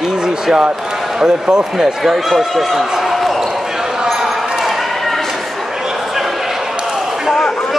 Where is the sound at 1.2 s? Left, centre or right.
Right.